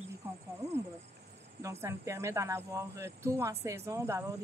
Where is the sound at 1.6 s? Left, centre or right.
Centre.